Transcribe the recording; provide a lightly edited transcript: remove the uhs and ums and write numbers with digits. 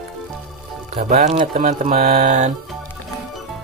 Suka banget teman-teman.